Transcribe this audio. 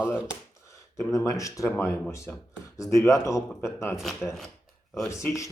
Але тим не менш тримаємося. З 9 по 15 січня.